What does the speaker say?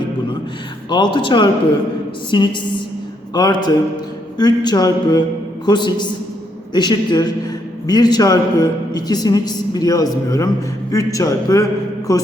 Bunu. 6 çarpı sin x artı 3 çarpı cos x eşittir 1 çarpı 2 sin x, 1 yazmıyorum. 3 çarpı cos.